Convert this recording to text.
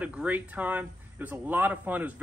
A great time. It was a lot of fun. It was